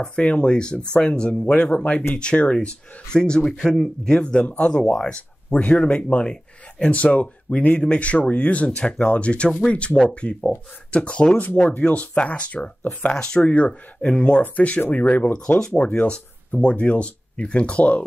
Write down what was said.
Families and friends and whatever it might be, charities, things that we couldn't give them otherwise. We're here to make money. And so we need to make sure we're using technology to reach more people, to close more deals faster. The faster you're and more efficiently you're able to close more deals, the more deals you can close.